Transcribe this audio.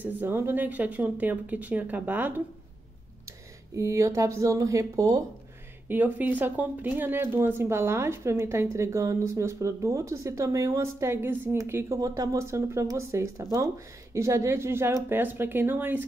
Precisando, né, que já tinha um tempo que tinha acabado. E eu tava precisando repor. E eu fiz a comprinha, né, de umas embalagens pra mim tá entregando os meus produtos e também umas tagzinhas aqui que eu vou tá mostrando pra vocês, tá bom? E já desde já eu peço pra quem não é inscrito,